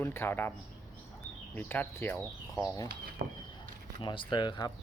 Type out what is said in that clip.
รุ่นขาวดำ มีคาดเขียวของ Monster ครับ